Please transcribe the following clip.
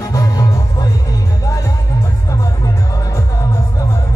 Mumbai.